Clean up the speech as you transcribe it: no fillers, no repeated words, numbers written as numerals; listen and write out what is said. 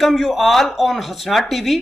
Welcome you all on Hasnat TV.